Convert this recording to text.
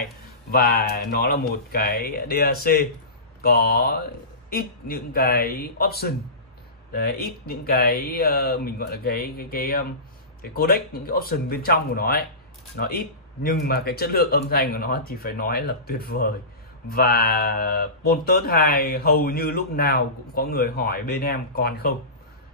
Và nó là một cái DAC có ít những cái option đấy, ít những cái mình gọi là cái codec, những cái option bên trong của nó ấy, nó ít, nhưng mà cái chất lượng âm thanh của nó thì phải nói là tuyệt vời. Và Pontus 2 hầu như lúc nào cũng có người hỏi bên em còn không.